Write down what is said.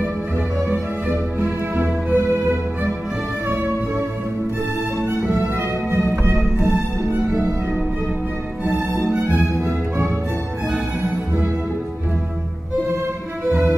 (no speech)